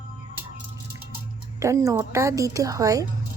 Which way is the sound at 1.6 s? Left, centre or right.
Centre.